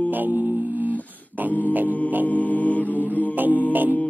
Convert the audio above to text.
Bum, bum, bum, bum, bum, bum.